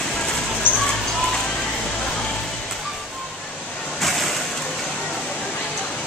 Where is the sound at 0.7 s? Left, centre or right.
Left.